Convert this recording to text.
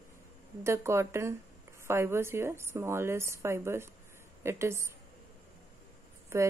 The cotton fibers here, smallest fibers, it is very